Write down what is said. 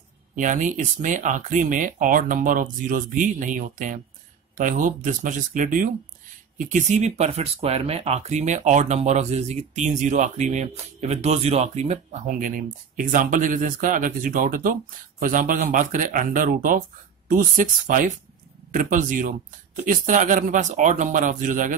यानी इसमें आखिरी में odd number of zeros भी नहीं होते हैं। तो I hope this much is clear to you कि किसी भी परफेक्ट स्क्वायर में आखिरी में odd number of zero, जैसे कि 3 जीरो आखिरी में या फिर 2 जीरो आखिरी में होंगे नहीं। एग्जाम्पल देख लेते हैं इसका, अगर किसी डाउट है तो। फॉर एग्जाम्पल अगर हम बात करें under root of 265000, तो इस तरह अगर अपने पास odd number of zeros आ गए।